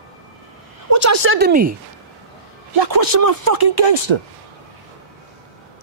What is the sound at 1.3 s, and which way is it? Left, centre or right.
Speech, centre.